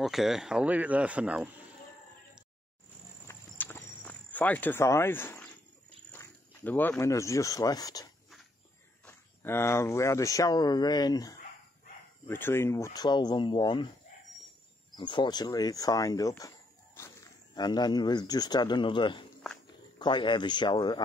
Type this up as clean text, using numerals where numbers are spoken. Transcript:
Okay, I'll leave it there for now. 5 to 5. The workman has just left. We had a shower of rain between 12 and 1. Unfortunately, it fined up. And then we've just had another quite heavy shower.